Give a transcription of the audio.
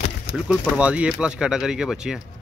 बिल्कुल परवाजी A+ category के बच्चे हैं।